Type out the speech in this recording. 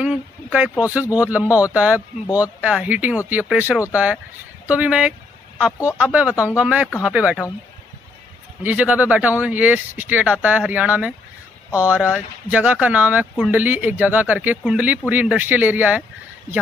का एक प्रोसेस बहुत लंबा होता है, बहुत हीटिंग होती है, प्रेशर होता है। तो अभी मैं आपको अब मैं बताऊंगा मैं कहाँ पे बैठा हूँ। जिस जगह पे बैठा हूँ ये स्टेट आता है हरियाणा में, और जगह का नाम है कुंडली, एक जगह करके कुंडली पूरी इंडस्ट्रियल एरिया है।